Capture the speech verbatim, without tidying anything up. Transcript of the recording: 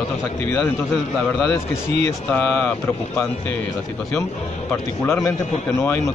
Otras actividades. Entonces, la verdad es que sí está preocupante la situación, particularmente porque no hay